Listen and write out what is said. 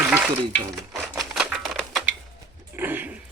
করে দিতে হবে।